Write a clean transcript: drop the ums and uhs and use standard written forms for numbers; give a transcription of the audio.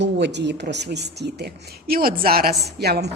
Мелодії просвистіти. І от зараз я вам